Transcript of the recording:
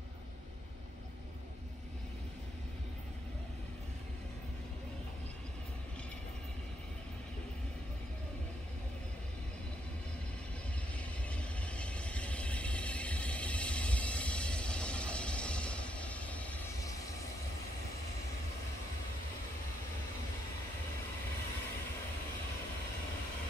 (no speech)